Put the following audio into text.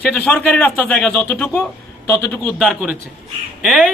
সেটা সরকারি রাস্তার জায়গা যতটুকু ততটুকু উদ্ধার করেছে। এই।